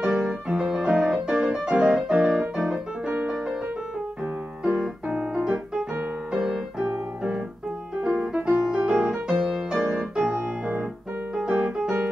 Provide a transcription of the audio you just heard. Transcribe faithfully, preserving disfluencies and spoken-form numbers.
(no speech)